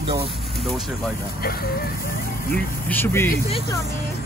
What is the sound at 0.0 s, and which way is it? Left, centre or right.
Speech, centre.